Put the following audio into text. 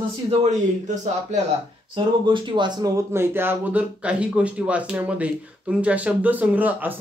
जशी जवळ येईल तसं आपल्याला सर्व गोष्टी वाचणं होत नाही. त्या अगोदर काही गोष्टी वाचण्यामध्ये तुमच्या शब्दसंग्रह.